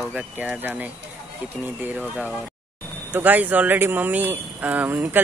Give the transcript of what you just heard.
होगा, क्या जाने कितनी देर होगा। और तो guys already mummy निकल।